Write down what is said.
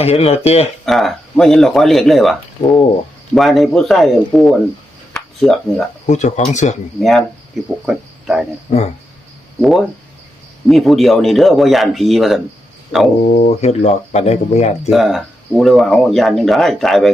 เห็นแล้วเจ้ ไม่เห็นเราขอเรียกเลยว่ะ โอ้ ว่าในผู้ใส่ผู้อันเสือกนี่ล่ะ ผู้เจ้าของเสือกนี่ แม่นที่ปลุกก็ตายเนี่ย เออ โอ้ยมีผู้เดียวนี่เด้อบ่ย่านผีว่าซั่น เอา โอ้เฮ็ดหลอกปานใดก็บ่ย้านติ เออกูเลยว่าเอาย่านยังได้ตายไป